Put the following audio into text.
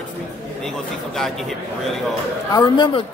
Then you're gonna see some guys get hit really hard. I remember.